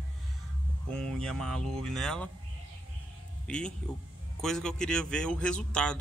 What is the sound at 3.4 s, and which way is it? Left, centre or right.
Speech, centre.